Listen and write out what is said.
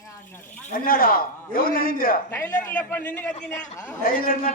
అన్నాడా? ఎవరు అనింది? టైలర్ లేప నిన్ను కతికినా. టైలర్.